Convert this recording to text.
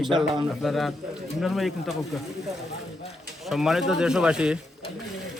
আপনারা ইমরান ভাই, কোনটা কউক্কা। সম্মানিত দেশবাসী,